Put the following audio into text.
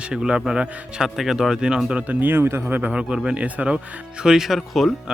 সেগুলো আপনারা 7 থেকে 10 দিন অন্তর অন্তর নিয়মিতভাবে ব্যবহার করবেন। এছাড়াও সরিষার খোল।